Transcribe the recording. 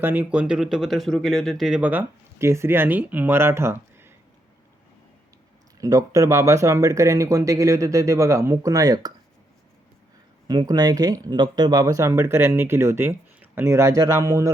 टिळकांनी कोणते वृत्तपत्र सुरू केले होते? ते बघा, केसरी आणि मराठा. डॉक्टर बाबासाहेब आंबेडकर यांनी कोणते केले होते? तर ते बघा, मूकनायक. मूकनायक हे डॉक्टर बाबासाहेब आंबेडकर यांनी केले होते. आणि राजा राममोहन.